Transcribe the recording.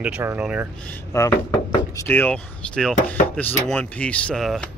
To turn on there. Steel. This is a one-piece.